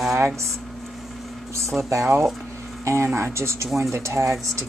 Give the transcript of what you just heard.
Tags slip out, and I just joined the tags together.